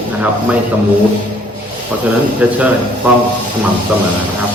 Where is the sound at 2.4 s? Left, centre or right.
Centre.